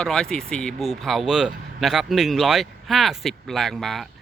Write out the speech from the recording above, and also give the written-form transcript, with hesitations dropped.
900 cc Blue Power นะครับ 150 แรงม้า